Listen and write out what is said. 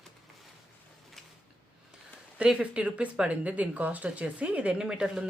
350 rupees పడింది దీని cost వచ్చేసి. ఇది ఎన్ని మీటర్లు?